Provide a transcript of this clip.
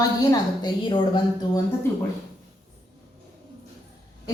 ಏನಾಗುತ್ತೆ? ಈ ರೋಡ್ ಬಂತು ಅಂತ ತಿಳ್ಕೊಳ್ಳಿ.